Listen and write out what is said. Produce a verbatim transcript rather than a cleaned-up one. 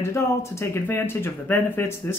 It all to take advantage of the benefits this